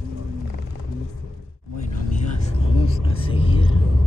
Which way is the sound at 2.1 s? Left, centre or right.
Centre.